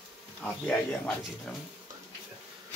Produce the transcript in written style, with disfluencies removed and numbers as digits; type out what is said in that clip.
आप भी आइए हमारे क्षेत्र में।